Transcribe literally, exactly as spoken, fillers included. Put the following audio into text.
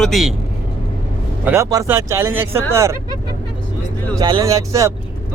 होती. बघा परसा, चॅलेंज ॲक्सेप्ट कर, चॅलेंज ॲक्सेप्ट.